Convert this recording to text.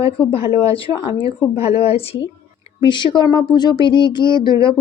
সবাই খুব ভালো আছো, আমিও খুব ভালো আছি। বিশ্বকর্মা পুজো পেরিয়ে গিয়ে দুর্গা।